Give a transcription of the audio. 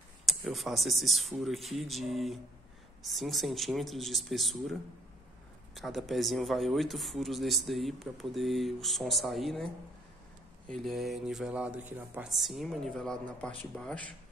Eu faço esses furos aqui de 5 centímetros de espessura. Cada pezinho vai 8 furos desse daí para poder o som sair, né? Ele é nivelado aqui na parte de cima, nivelado na parte de baixo.